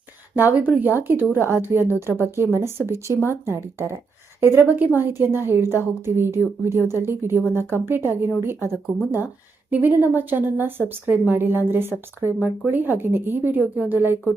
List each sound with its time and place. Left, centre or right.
0.3 s speech: right